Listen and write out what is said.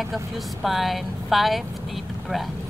Of your spine, 5 deep breaths.